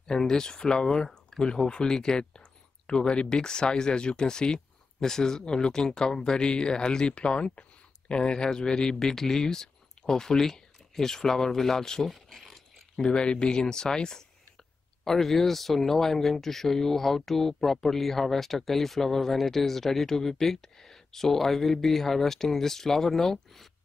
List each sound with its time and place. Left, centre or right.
0.0 s speech: centre
12.1 s a sound: centre
13.0 s speech: left; by 23.7 s centre